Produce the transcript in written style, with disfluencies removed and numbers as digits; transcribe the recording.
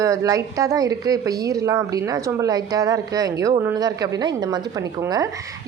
லைட்டாக தான் இருக்குது இப்போ ஈரலாம் அப்படின்னா, ரொம்ப லைட்டாக தான் இருக்குது, எங்கேயோ ஒன்று ஒன்று தான் இருக்குது அப்படின்னா இந்த மாதிரி பண்ணிக்கோங்க.